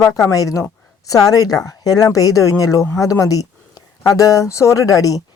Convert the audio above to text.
ഒഴിവാക്കാമായിരുന്നു. സാരമില്ല, എല്ലാം പെയ്തൊഴിഞ്ഞല്ലോ, അത് മതി. അത് സോറി ഡാഡി.